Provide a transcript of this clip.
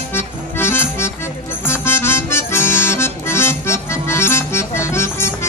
(no speech)